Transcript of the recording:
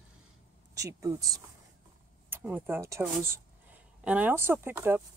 Cheap boots with toes. And I also picked up